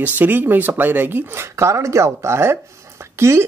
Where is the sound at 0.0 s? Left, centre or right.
Right.